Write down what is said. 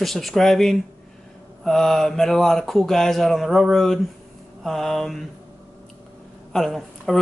For subscribing. Met a lot of cool guys out on the railroad. I don't know. I really